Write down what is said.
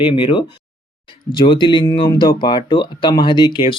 మీరు జ్యోతిర్లింగంతో పాటు అక్క మహదేవి కేవ్స్.